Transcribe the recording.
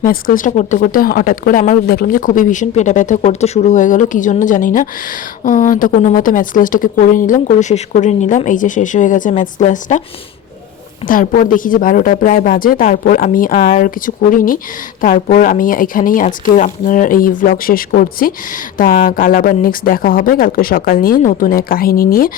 Maths ক্লাসটা করতে করতে হঠাৎ করে আমার দেখলাম যে খুবই ভীষণ পেটে ব্যথা করতে শুরু হয়ে গেল, কী জন্য জানি না। তো কোনো মতে ম্যাথস ক্লাসটাকে করে নিলাম, করে শেষ করে নিলাম। এই যে শেষ হয়ে গেছে ম্যাথস ক্লাসটা। তারপর দেখি যে 12টা প্রায় বাজে। তারপর আমি আর কিছু করিনি। তারপর আমি এখানেই আজকে আপনার এই ভ্লগ শেষ করছি। তা কাল আবার নেক্সট দেখা হবে, কালকে সকাল নিয়ে নতুন এক কাহিনী নিয়ে।